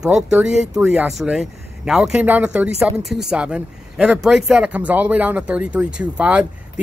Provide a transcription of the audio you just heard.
Broke 38.3 yesterday. Now it came down to 37.27. If it breaks that, it comes all the way down to 33.25.